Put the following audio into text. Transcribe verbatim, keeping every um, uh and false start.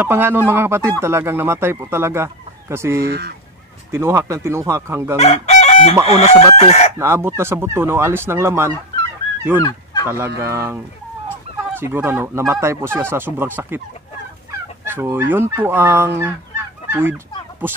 Pa nga noon mga kapatid, talagang namatay po talaga kasi tinuhak ng tinuhak hanggang bumao na sa bato, naabot na sa buto, naalis ng laman. Yun, talagang siguro no, namatay po siya sa sobrang sakit. So yun po ang.